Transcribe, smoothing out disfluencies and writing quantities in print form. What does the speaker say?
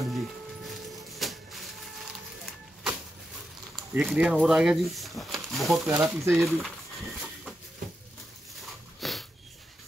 जी। एक डिजाइन और आ गया जी, बहुत प्यारा पीस है ये भी।